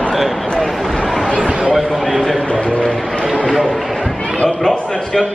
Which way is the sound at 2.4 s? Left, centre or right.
Left.